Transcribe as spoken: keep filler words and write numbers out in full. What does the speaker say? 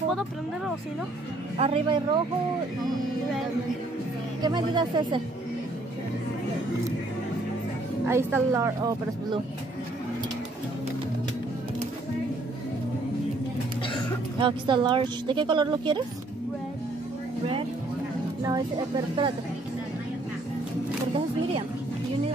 ¿Puedo prenderlo si no? Arriba hay rojo y... ¿Qué medida es ese? Ahí está el large. Oh, pero es blue. Aquí está large. ¿De qué color lo quieres? Red. Red. No, ese, eh, pero espérate. Porque ese es medium. You need